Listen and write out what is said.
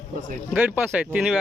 गडपास आहे तीन वेळा.